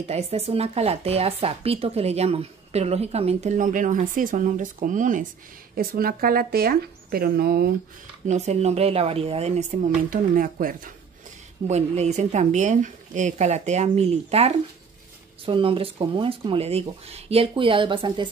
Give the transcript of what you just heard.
Esta es una calatea sapito que le llaman, pero lógicamente el nombre no es así, son nombres comunes. Es una calatea, pero no sé el nombre de la variedad en este momento, no me acuerdo. Bueno, le dicen también calatea militar, son nombres comunes, como le digo. Y el cuidado es bastante